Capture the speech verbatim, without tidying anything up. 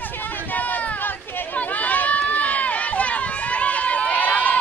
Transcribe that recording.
Chin in there, let's go, kid. You got it.